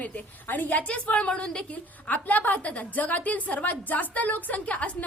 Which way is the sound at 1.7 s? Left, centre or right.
Left.